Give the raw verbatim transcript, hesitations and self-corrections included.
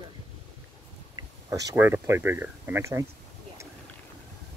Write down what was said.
Our square to play bigger. That makes sense? Yeah.